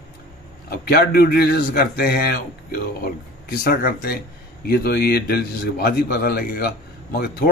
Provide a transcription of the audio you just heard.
अब क्या due diligence करते हैं और किस तरह करते हैं, ये तो ये डिलिजेंस के बाद ही पता लगेगा, मगर थोड़ा।